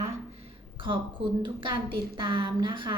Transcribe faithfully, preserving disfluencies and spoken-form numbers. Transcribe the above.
ขอบคุณทุกการติดตามนะคะ